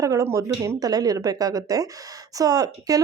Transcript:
ಮೊದಲು ನಿಮ್ಮ ತಲೆಯಲ್ಲಿ ಇರಬೇಕಾಗುತ್ತೆ. ಸೊ ಕೆಲವು.